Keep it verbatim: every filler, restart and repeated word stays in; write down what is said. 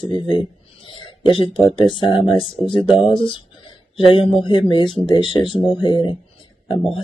Viver. E a gente pode pensar, mas os idosos já iam morrer mesmo, deixa eles morrerem. A morte.